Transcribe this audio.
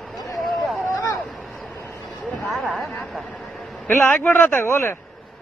ಇಲ್ಲ ಹಾಕ್ಬಿಡ್ರ ಓಲೆ.